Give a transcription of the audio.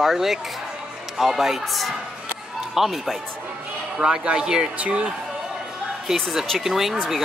Garlic, all bites, all meat bites. Rod got here 2 cases of chicken wings. We